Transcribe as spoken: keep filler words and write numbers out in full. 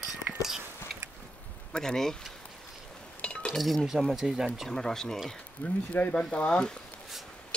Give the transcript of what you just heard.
कति खाने? लिम्नीसम्म चाहिँ जान्छु। रस्ने।